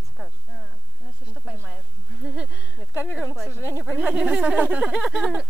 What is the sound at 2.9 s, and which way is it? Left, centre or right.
Speech, right.